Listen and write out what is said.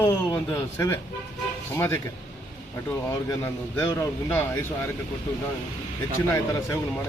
ಒಂದು ಸೇವೆ ಸಮಾಜಕ್ಕೆ. ಬಟ್ ಅವ್ರಿಗೆ ನಾನು ದೇವರು ಅವ್ರಿಗಿನ್ನ ಆಯುಸು ಆರೋಗ್ಯ ಕೊಟ್ಟು ಇನ್ನೂ ಹೆಚ್ಚಿನ ಈ ಥರ ಸೇವೆಗಳು ಮಾಡಿ.